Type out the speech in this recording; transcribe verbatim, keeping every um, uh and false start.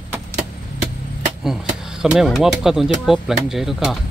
Ừ, không biết một móc có tuần chết bóp lạnh dễ đâu cả.